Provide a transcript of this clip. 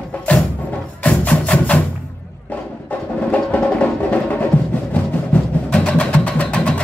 (no speech)